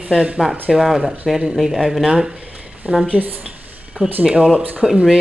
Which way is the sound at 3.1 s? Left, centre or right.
Right.